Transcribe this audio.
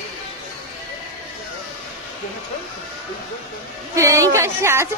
Vem, cachaça.